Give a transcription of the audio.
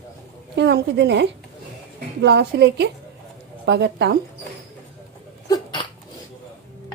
ഇനി നമുക്കിതിനെ ഗ്ലാസ്സിലേക്ക് പകർത്താം.